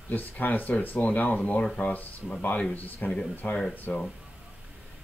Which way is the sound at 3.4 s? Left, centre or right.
Centre.